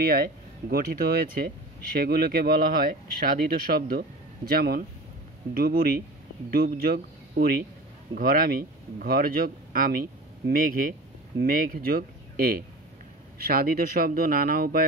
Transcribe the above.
ক্রিয়ায় গঠিত হয়েছে সেগুলোকে বলা হয় সাধিত শব্দ। যেমন ডুবুরি, ডুবযোগ উরি, ঘরামি, ঘরযোগ আমি, মেঘে, মেঘযোগ এ। সাধিত শব্দ নানা উপায়ে।